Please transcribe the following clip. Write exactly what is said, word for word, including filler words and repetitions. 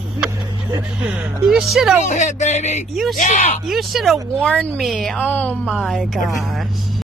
You should have, Steelhead, baby! You should, Yeah! you should have warned me. Oh my gosh.